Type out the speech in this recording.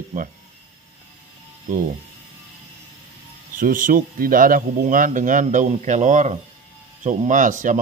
Mah. Tuh. Susuk tidak ada hubungan dengan daun kelor. Cau emas.